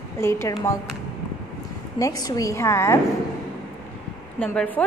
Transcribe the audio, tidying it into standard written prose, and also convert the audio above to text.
Letter mug. Next we have number 4.